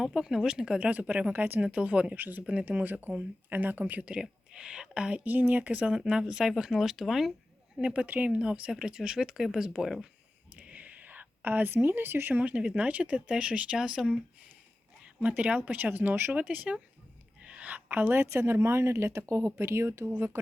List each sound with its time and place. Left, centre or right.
0.0 s speech: centre; by 1.6 s right
1.6 s speech: centre
4.1 s speech: centre
5.2 s speech: right
5.9 s speech: centre
7.8 s speech: right
10.7 s a woman's voice: right